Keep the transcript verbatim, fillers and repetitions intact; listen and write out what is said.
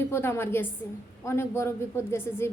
বিপদ আমার গেছে, অনেক বড় বিপদ গেছে যে।